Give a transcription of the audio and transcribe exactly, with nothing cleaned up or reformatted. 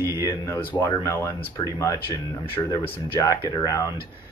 In those watermelons pretty much, and I'm sure there was some jacket around.